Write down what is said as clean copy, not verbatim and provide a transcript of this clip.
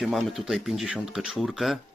Mamy tutaj 54.